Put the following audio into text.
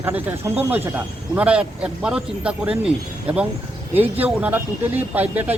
এখানে সম্ভব নয় সেটা। ওনারা একবারও চিন্তা করেননি। এবং এই যে ওনারা টোটালি প্রাইভেটাইজ।